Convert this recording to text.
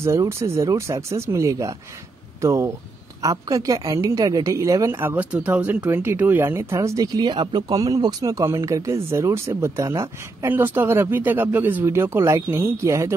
ज़रूर से ज़रूर सक्सेस मिलेगा। तो आपका क्या एंडिंग टारगेट है 11 अगस्त 2022 यानी थर्सडे के लिए, आप लोग कमेंट बॉक्स में कमेंट करके ज़रूर से बताना। एंड दोस्तों अगर अभी तक आप लोग इस वीडियो को लाइक नहीं किया है तो